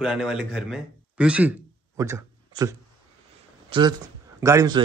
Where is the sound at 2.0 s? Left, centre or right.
Centre.